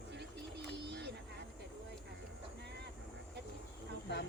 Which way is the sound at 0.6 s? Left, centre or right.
Right.